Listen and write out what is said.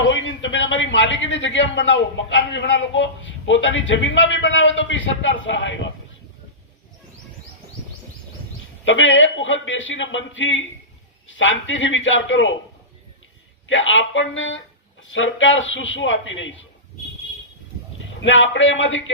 હોય નહીં, તમે તમારી માલિકીની જગ્યામાં બનાવો. મકાન વિહોણા લોકો પોતાની જમીનમાં બી બનાવે તો બી સરકાર સહાય આપે છે. તમે એક વખત બેસીને મનથી શાંતિથી વિચાર કરો કે આપણને સરકાર શું શું આપી રહી છે ને આપણે એમાંથી.